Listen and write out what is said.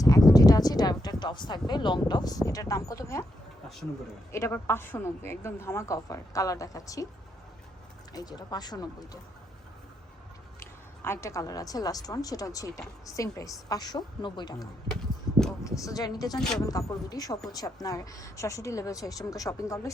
এখন যেটা আছে এটা একটা টপস থাকবে, লং টপস। এটার দাম কত ভাইয়া? 590 টাকা। এটা আবার 590, একদম ধামাকা অফার। কালার দেখাচ্ছি, এই যেটা 590টা। আরেকটা কালার আছে লাস্ট ওয়ান, সেটা হচ্ছে এটা, সেম প্রাইস 590 টাকা। ওকে, সো যারা নিতে চান চলবেন কাপড় বিডি সব হচ্ছে আপনার 67 level 6 shopping complex.